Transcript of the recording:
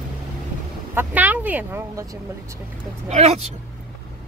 Wat nou weer? Nou, omdat je malietschrikken.nl.